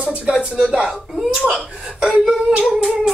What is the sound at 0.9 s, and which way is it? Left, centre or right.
Hands, centre.